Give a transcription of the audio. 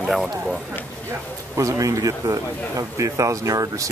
Down with the ball. What does it mean to get the 1,000-yard receiver?